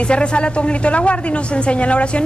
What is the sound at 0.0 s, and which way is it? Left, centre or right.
A woman's voice, left.